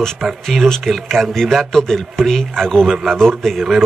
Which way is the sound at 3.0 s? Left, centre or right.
Centre.